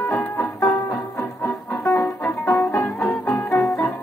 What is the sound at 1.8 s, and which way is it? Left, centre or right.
Music, left.